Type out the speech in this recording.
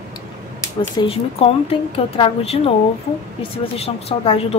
Vocês me contem que eu trago de novo. E se vocês estão com saudade do